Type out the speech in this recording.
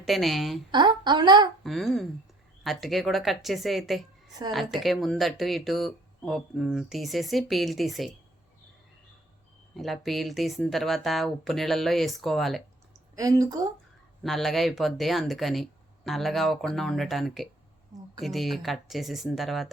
అంటేనే. అవునా? అరటికాయ కూడా కట్ చేసే అయితే. సరే. అరటికాయ ముందు అటు ఇటు తీసేసి పీల్ తీసేయి. ఇలా పీల్ తీసిన తర్వాత ఉప్పు నీళ్ళల్లో వేసుకోవాలి. ఎందుకు? నల్లగా అయిపోద్ది, అందుకని నల్లగా అవ్వకుండా ఉండటానికి. ఇది కట్ చేసేసిన తర్వాత.